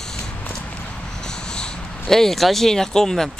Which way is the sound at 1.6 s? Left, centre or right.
Centre.